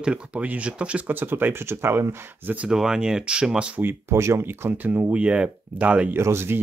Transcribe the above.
Tylko powiedzieć, że to wszystko, co tutaj przeczytałem, zdecydowanie trzyma swój poziom i kontynuuje dalej, rozwija.